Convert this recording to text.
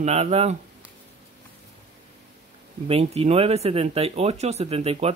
Nada. 29, 78, 74.